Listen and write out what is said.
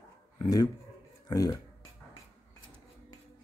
Ndiyo. Hiya.